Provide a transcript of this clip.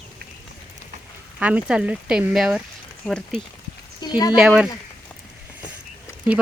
आम्ही चाललो टेंब्यावर, वरती किल्ल्यावर. ही.